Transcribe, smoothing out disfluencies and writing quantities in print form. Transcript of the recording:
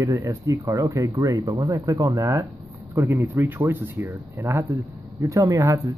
An SD card. Okay, great. But once I click on that, it's going to give me three choices here, and I have to. You're telling me I have to.